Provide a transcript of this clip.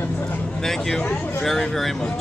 Thank you very, very much.